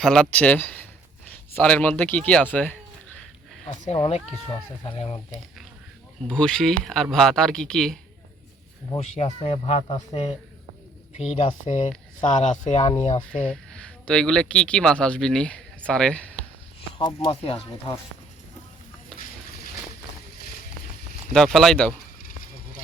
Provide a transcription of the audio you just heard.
ফেলাচ্ছে। চারের মধ্যে কি কি আছে? আছে, অনেক কিছু আছে চালের মধ্যে। ভুসি আর ভাত, আর কি কি? ভুসি আছে, ভাত আছে, ফিড আছে, চার আছে, আনি আছে। তো এগুলো কি কি মাছ আসবি নি চারে? সব মাছই আসবে ধর। দাও, ফেলাই দাও।